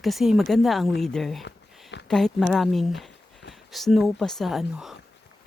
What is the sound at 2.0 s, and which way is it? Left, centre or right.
Speech, centre.